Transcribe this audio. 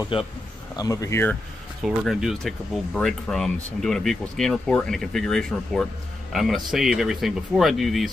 Look up, I'm over here. So what we're going to do is take a couple breadcrumbs. I'm doing a vehicle scan report and a configuration report. And I'm going to save everything before I do these.